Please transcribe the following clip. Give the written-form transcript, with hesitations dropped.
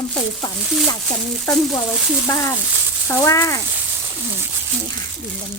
ใฝ่ฝันที่อยากจะมีต้นบัวไว้ที่บ้าน เพราะว่า นี่ค่ะดินด